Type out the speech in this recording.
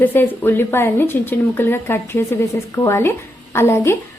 Size ఉల్లిపాయల్ని చిన్న చిన్న ముక్కలుగా కట్ చేసి వేసేసుకోవాలి. అలాగే